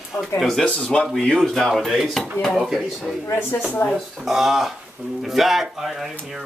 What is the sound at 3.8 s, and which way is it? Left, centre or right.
Speech, left.